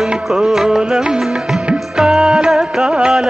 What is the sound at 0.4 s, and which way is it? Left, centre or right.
Music, centre.